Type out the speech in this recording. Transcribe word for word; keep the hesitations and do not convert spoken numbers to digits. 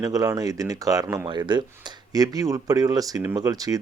ാണ് ഇതിന് കാരണമായത്. എബി ഉൾപ്പെടെയുള്ള സിനിമകൾ ചെയ്ത്.